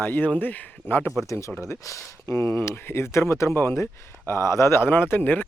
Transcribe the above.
இது வந்து நாட்டுப்பருத்தின்னு சொல்கிறது. இது திரும்ப திரும்ப வந்து அதாவது அதனால தான்.